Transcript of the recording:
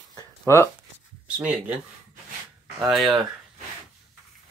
Well, it's me again. I